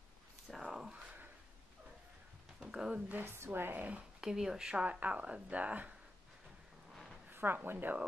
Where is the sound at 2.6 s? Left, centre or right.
Centre.